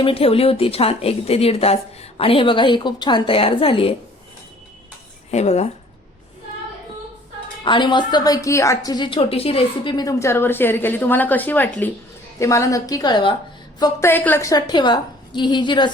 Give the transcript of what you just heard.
मी ठेवली होती छान 1 ते 1.5 तास आणि हे बघा, ही खूप छान तयार झाली आहे. हे बघा. आणि मस्तपैकी आजची जी छोटीशी रेसिपी मी तुमच्याबरोबर शेअर केली, तुम्हाला कशी वाटली ते मला नक्की कळवा. फक्त एक लक्षात ठेवा की ही जी